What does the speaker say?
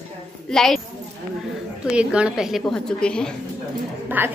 Light. तो ये गण पहले पहुंच चुके हैं बाहर।